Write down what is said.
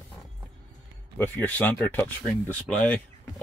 With your center touchscreen display.